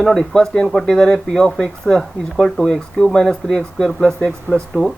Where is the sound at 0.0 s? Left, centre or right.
Centre.